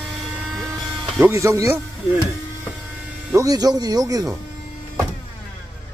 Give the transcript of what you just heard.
여기 전기요? 예. 여기 전기, 여기서.